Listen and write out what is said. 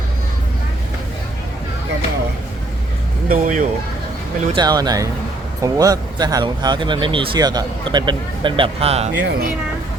ก็ไม่เอาอะ ดูอยู่ ไม่รู้จะเอาอันไหน ผมว่าจะหารองเท้าที่มันไม่มีเชือกอะจะเป็นแบบผ้า เนี่ยเหรอ นี่นะ